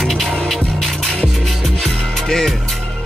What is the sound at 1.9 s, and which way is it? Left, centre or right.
Music, centre.